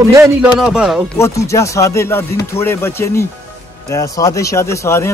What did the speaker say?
میں نہیں لانا ابا۔ او تو جا سادے لا، دن تھوڑے بچے نی۔ تے سادے شادے سارے۔